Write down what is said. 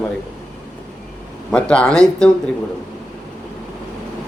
வரைக்கும். மற்ற அனைத்தும் திருப்பி கொடுக்கும்.